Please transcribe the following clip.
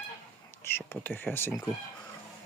Що потихесеньку.